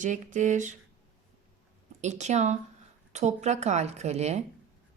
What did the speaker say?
2A toprak alkali.